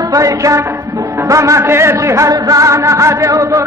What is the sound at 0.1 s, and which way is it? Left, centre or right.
Music, right.